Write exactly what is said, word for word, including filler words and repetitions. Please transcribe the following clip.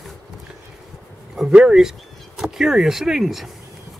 of various curious things.